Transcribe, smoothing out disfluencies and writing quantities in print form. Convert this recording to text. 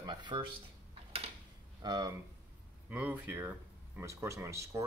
My first move here, of course I'm going to score.